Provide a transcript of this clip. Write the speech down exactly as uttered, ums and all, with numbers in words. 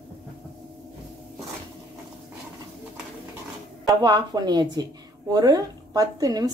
Stove off பண்ணியாச்சு. ஒரு பத்து நிமிஷம்.